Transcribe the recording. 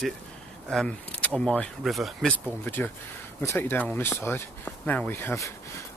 It on my River Misbourne video. I'm going to take you down on this side. Now we have